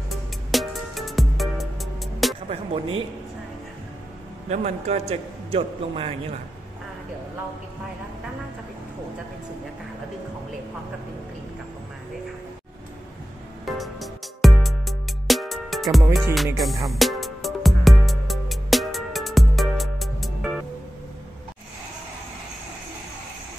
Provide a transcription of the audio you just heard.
เข้าไปข้างบนนี้ ใช่ค่ะ แล้วมันก็จะหยดลงมาอย่างนี้เหรอ เดี๋ยวเราปิดไฟแล้วด้านล่างจะเป็นโถจะเป็นสุญญากาศแล้วดึงของเหลวพร้อมกับดึงกลิ่นกลับลงมาด้วยค่ะ กรรมวิธีในการทำ